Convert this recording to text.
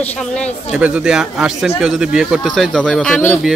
সামনে আইছে। এবার যদি আসছেন, কেউ যদি বিয়ে করতে চায়, যাচাই বাছাই করে বিয়ে।